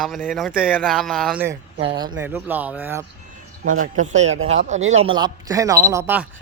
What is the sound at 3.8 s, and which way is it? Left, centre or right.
Speech, right.